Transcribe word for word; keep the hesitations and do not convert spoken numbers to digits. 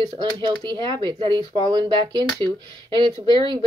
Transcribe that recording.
This unhealthy habit that he's fallen back into. And it's very,